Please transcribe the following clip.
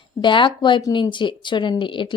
Back వైపు నుంచి చూడండి. ఇట్లా.